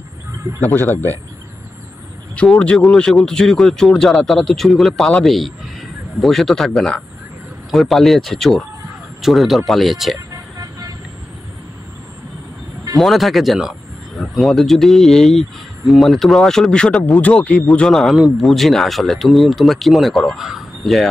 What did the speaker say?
না বসে থাকবে? চোর যেগুলো সেগুলো তো চুরি করে, চোর যারা তারা তো চুরি করে পালাবেই, বসে তো থাকবে না। ওই পালিয়েছে চোর, চোরের দল পালিয়েছে। মনে থাকে যেন। তোমাদের যদি এই মানে তোমরা আসলে বিষয়টা বুঝো কি বুঝো না আমি বুঝি না আসলে। তোমরা কি মনে করো যে?